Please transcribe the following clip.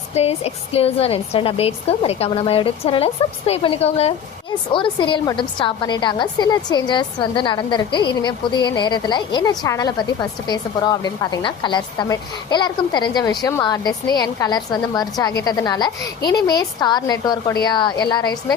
Exclusive and instant அப்டேட்ஸ்க்கு மறக்காம நம்ம YouTube சேனலை சப்ஸ்கிரைப் பண்ணிக்கோங்க. எஸ், ஒரு சீரியல் மட்டும் ஸ்டாப் பண்ணிட்டாங்க. சில சேஞ்சஸ் வந்து நடந்திருக்கு. இனிமேல் புதிய நேரத்தில் என்ன சேனலை பற்றி ஃபர்ஸ்ட் பேச போகிறோம் அப்படின்னு பார்த்தீங்கன்னா, கலர்ஸ் தமிழ். எல்லாருக்கும் தெரிஞ்ச விஷயம், Disney and colours வந்து மர்ஜ் ஆகிட்டதுனால இனிமே ஸ்டார் நெட்ஒர்க்குடைய எல்லா ரைட்ஸுமே.